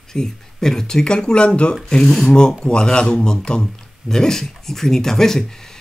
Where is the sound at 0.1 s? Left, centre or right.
Centre.